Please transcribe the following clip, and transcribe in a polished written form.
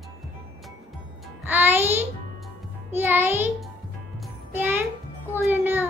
I L 10 corner.